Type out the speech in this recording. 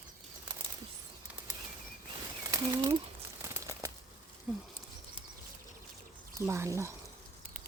บานแล้ว